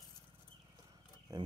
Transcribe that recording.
And